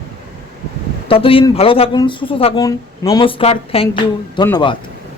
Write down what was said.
ততদিন ভালো থাকুন, সুস্থ থাকুন। নমস্কার, thank you, ধন্যবাদ।